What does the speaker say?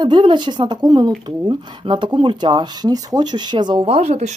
Не дивлячись на таку милоту, на таку мультяшність, хочу ще зауважити,